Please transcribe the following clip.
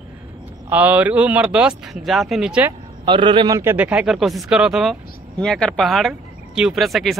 और वो मोर दोस्त जाते नीचे और रोरे मन के दिखाई कर कोशिश करो तो यहाँ कर पहाड़ की ऊपर से कैसा।